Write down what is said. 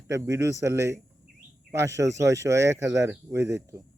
একটা ভিডিও ছাড়লে 500, 600, 1000 হয়ে যেত।